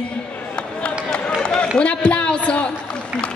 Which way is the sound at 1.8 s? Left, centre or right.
Left.